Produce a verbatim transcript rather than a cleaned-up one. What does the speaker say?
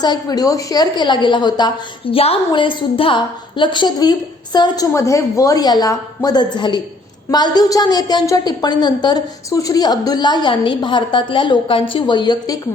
एक video share केला गेला होता. यामुळे सुद्धा लक्षद्वीप सर्चमध्ये वर यायला मदत झाली. मालदीवच्या नेत्यांच्या टिप्पणीनंतर सुश्री अब्दुल्ला यांनी भारतातल्या लोकांची वैयक्तिक.